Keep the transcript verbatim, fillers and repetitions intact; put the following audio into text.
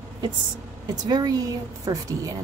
It's, it's very thrifty and